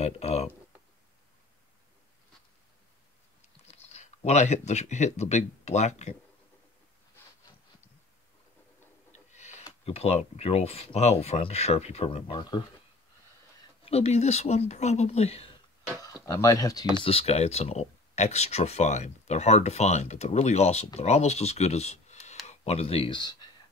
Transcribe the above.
But when I hit the big black, you pull out your old, my old friend, Sharpie permanent marker. It'll be this one probably. I might have to use this guy. It's an extra fine. They're hard to find, but they're really awesome. They're almost as good as one of these.